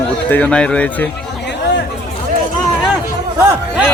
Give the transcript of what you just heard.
উত্তেজনায় রয়েছে।